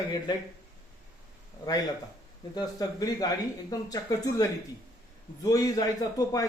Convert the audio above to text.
Headlight राहील आता, नाही तर सगळी गाडी एकदम चक्काचूर झाली ती. जोही जायचा तो पाय.